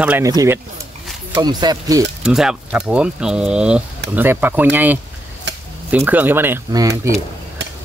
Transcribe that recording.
ทำอะไรเนี่ยพี่เวท ต้มแซ่บพี่ มันแซ่บ ครับผม โอ้ ต้มแซ่บปลาโคใหญ่ เตรียมเครื่องใช่ไหมเนี่ย แม่นพี่